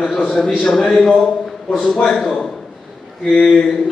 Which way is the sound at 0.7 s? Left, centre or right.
Centre.